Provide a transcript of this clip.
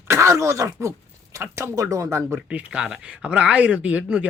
கார்கோதர் சட்டம் கொண்டு வந்தான் பிரிட்டிஷ்காரன். அப்புறம் 1800.